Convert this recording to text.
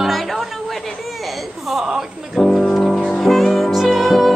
But I don't know what it is. Oh, I can look it up on the computer. Hey Jude.